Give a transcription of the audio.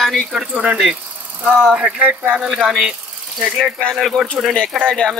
కానీ ఇక్కడ చూడండి, head light panel కానీ, head light panel కూడా చూడండి ఎక్కడ డ్యామేజ్.